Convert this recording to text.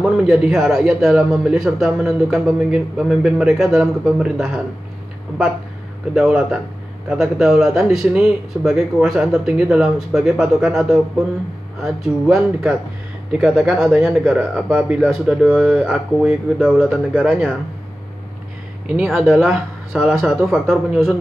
Menjadi hak rakyat dalam memilih serta menentukan pemimpin mereka dalam kepemerintahan. 4. Kedaulatan. Kata kedaulatan di sini sebagai kekuasaan tertinggi dalam sebagai patokan ataupun acuan dikatakan adanya negara. Apabila sudah diakui kedaulatan negaranya, ini adalah salah satu faktor penyusun.